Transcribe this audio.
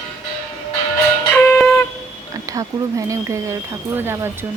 আর ঠাকুরও ভ্যানে উঠে গেল, ঠাকুরও যাবার জন্য।